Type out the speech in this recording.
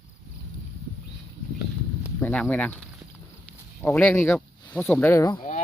แม่นางแม่นาง ออกแรกนี่ก็ผสมได้เลยเนาะ